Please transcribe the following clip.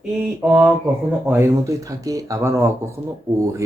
এই অ কখনো অ এর মতোই থাকে, আবার অ কখনো ও হয়ে।